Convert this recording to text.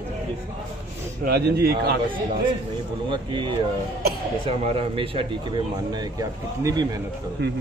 राजन जी एक बस लास्ट में ये बोलूँगा कि जैसे हमारा हमेशा डीके में मानना है कि आप कितनी भी मेहनत करो।